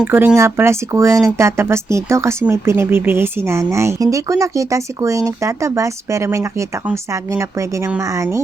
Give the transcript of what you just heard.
Ko rin nga pala si kuya nagtatabas dito kasi may pinabibigay si nanay. Hindi ko nakita si kuya nagtatabas pero may nakita kong saging na pwede nang maani.